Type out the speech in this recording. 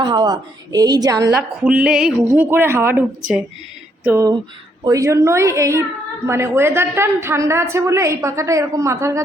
হাওয়া, এই জানলা খুললেই হু হু করে হাওয়া ঢুকছে। তো ওই জন্যই এই মানে ওয়েদারটা ঠান্ডা আছে বলে এই পাখাটা এরকম মাথার কাছে।